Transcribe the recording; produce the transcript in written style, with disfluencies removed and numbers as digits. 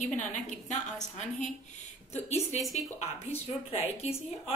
बनाना कितना आसान है। तो इस रेसिपी को आप भी जरूर ट्राई कीजिए। और।